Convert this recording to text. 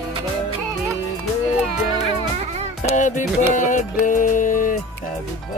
Happy birthday, happy.